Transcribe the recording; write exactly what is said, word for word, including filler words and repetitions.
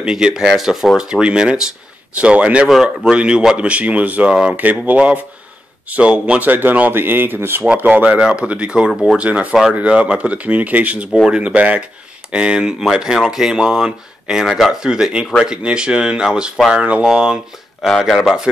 Me get past the first three minutes. So I never really knew what the machine was um, capable of. So once I'd done all the ink and swapped all that out, put the decoder boards in, I fired it up, I put the communications board in the back, and my panel came on, and I got through the ink recognition. I was firing along. I got about